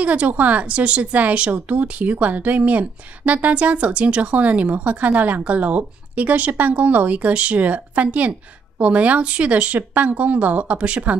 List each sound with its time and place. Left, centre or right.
0.0 s speech: right